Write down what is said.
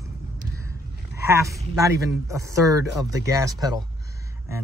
Half, not even a third of the gas pedal. And